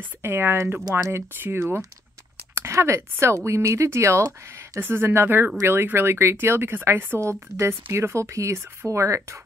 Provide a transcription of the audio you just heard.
And wanted to have it. So we made a deal. This is another really, really great deal because I sold this beautiful piece for